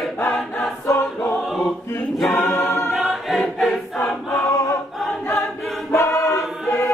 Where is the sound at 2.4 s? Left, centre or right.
Left.